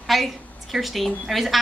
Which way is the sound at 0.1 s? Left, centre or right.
Centre.